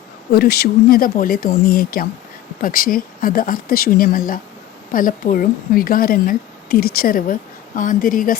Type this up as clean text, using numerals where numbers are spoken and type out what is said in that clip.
ഒരു ശൂന്യത പോലെ തോന്നിയേക്കാം. പക്ഷേ അത് അർത്ഥശൂന്യമല്ല. പലപ്പോഴും വികാരങ്ങൾ, തിരിച്ചറിവ്, ആന്തരിക.